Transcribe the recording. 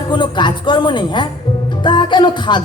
কোনো কাজকর্ম নেই? হ্যাঁ, তা কেন থাক।